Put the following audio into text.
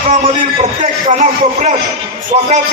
महाराष्ट्रामधील प्रत्येक कानाकोपऱ्यात स्वतःच.